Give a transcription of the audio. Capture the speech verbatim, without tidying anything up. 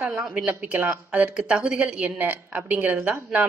யாரெல்லாம் விண்ணப்பிக்கலாம், அதற்கு தகுதிகள் என்ன அப்படிங்கிறது தான் நாம்.